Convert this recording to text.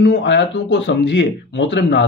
आयतों को समझिए। मोहतरम।